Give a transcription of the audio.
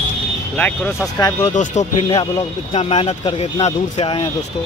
Like करो, subscribe करो दोस्तों। फिर नया ब्लॉग, इतना मेहनत करके इतना दूर से आए हैं दोस्तों।